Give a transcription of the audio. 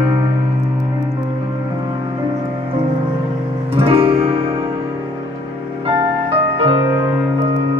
(no speech)